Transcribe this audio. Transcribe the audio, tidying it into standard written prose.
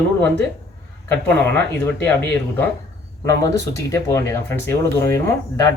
நூல் வந்து கட் பண்ண வேணாம், இது வட்டி அப்படியே இருக்கட்டும். நம்ம வந்து சுற்றிக்கிட்டே போக வேண்டியதான் ஃப்ரெண்ட்ஸ். எவ்வளோ தூரம் வேணுமோ டாட்.